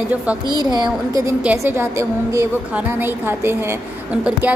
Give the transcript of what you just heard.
जो फ़कीर हैं उनके दिन कैसे जाते होंगे, वो खाना नहीं खाते हैं, उन पर क्या।